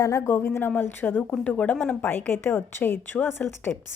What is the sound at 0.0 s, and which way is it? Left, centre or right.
Speech, left.